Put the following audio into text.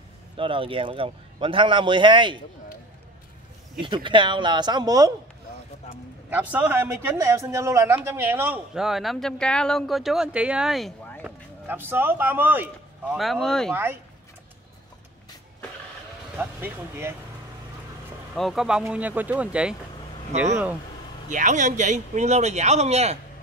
Đó đòn vàng nữa không? Hoành thân là 12. Đúng rồi. Chiều cao là 64. Cặp số 29 em xin giao lưu là 500.000 luôn. Rồi 500k luôn cô chú anh chị ơi. Cặp số 30. 30. Hết biết con chị ơi. Ồ có bông luôn nha cô chú anh chị. Giữ luôn. Dảo nha anh chị, nguyên lô là dảo không nha.